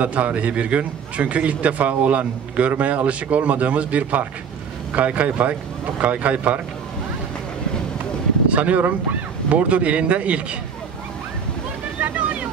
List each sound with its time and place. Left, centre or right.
0.0 s a man's voice: right
8.5 s a man's voice: right